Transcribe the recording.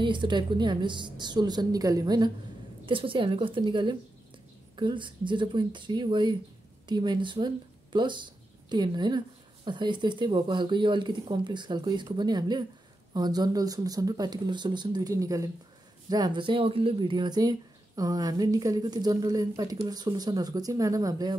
यस्तो टाइपको नि हामीले सोलुसन निकाल्यौँ, होइन? त्यसपछि हामीले कस्तो निकाल्यौँ? Equals 0.3 y t minus 1 plus 10, होइन? अथवा यस्तै यस्तै भएको खालको, यो अलिकति कम्प्लेक्स खालको, यसको पनि हामीले जनरल सोलुसन र पार्टिकुलर सोलुसन दुइटै निकाल्यौँ। र हाम्रो चाहिँ अघिल्लो भिडियोमा चाहिँ हामीले निकालेको त्यो general and particular सोलुसनहरूको चाहिँ मानव हामीले।